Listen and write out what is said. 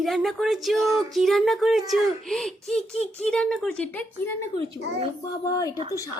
রান্না করেছো? কি রান্না করেছো? কি কি কি রান্না করেছো? এটা কি রান্না করেছো? ও বাবা, এটা তো।